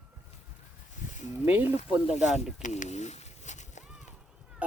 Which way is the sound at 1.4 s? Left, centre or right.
Right.